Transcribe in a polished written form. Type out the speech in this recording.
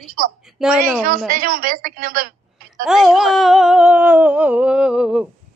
Gente, Não, não, não. não sejam besta que nem o Davi. Tá? Oh.